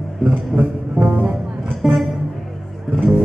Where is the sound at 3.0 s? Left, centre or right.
Centre.